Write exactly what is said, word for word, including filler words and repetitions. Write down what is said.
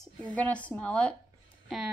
You're gonna smell it. And